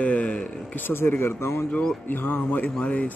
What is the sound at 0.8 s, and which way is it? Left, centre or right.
Speech, left.